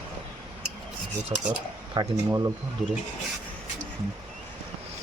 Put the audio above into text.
বোঝা কর, ফাঁকি নিমো অল্প দূরে।